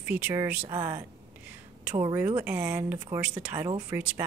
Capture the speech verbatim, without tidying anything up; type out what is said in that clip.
Features uh, Tohru and, of course, the title, Fruits Basket.